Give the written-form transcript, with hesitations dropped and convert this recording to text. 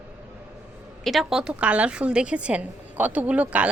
এটা কত কালারফুল দেখেছেন, কতগুলো কালার।